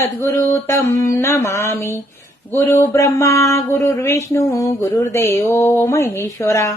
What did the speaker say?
सद्गुरु तं नमामि. गुरु ब्रह्मा गुरुर्विष्णू गुरुर्देवो महेश्वरा.